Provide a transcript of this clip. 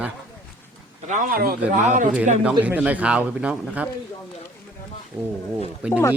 ผมเกิดมาเพิ่งเห็นนะพี่น้องเห็นแต่ในข่าวครับพี่น้องนะครับ โอ้โหเป็นอย่างนี้